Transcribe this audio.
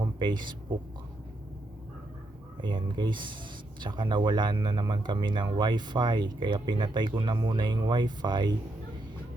Facebook. Ayan guys, tsaka nawala na naman kami ng wifi, kaya pinatay ko na muna yung wifi.